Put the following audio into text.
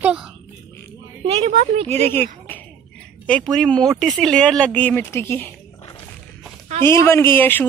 तो मेरी बहुत मिट्टी। ये देखिए, एक पूरी मोटी सी लेयर लग गई है मिट्टी की, हील बन गई है शूज।